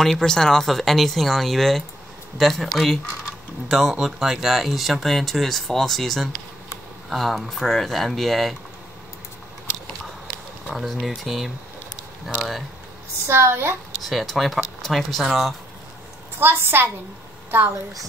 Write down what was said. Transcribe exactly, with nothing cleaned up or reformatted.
twenty percent off of anything on eBay. Definitely don't look like that. He's jumping into his fall season um, for the N B A on his new team in L A. So, yeah. So yeah, twenty percent off. Plus seven dollars.